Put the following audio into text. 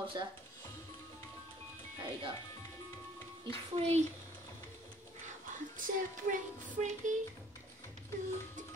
There you go. He's free. I want to break free.